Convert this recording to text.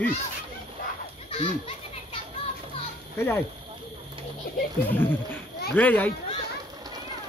Ừ. Cái gì? Ghê vậy?